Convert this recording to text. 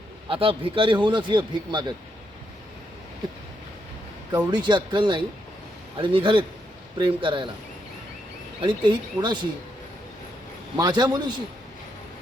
आता भिकारी होऊनच ये भीक मागत. कवडीची अक्कल नाही आणि निघालेत प्रेम करायला, आणि तेही कुणाशी? माझ्या मुलीशी.